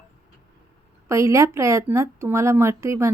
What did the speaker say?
पहिल्या प्रयत्नात तुम्हाला मठरी.